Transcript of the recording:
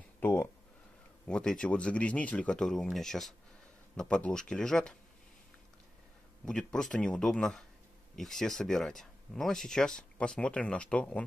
То вот эти вот загрязнители, которые у меня сейчас на подложке лежат, будет просто неудобно их все собирать. Ну а сейчас посмотрим, на что он.